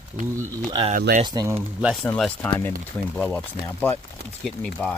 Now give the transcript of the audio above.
Lasting less and less time in between blow-ups now, but it's getting me by.